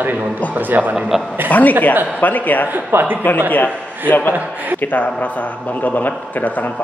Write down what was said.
Untuk persiapan ini. Panik ya, panik ya, panik ya. Ya Pak. Kita merasa bangga banget kedatangan Pak.